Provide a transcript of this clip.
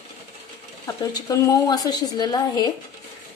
आपलं चिकन मऊ असं शिजलेलं आहे.